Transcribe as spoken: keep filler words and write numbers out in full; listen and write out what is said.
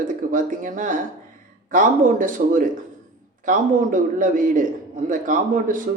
அதுக்கு பார்த்திங்கன்னா காம்பவுண்டு சுவர், காம்பவுண்டு உள்ள வீடு. அந்த காம்பவுண்டு.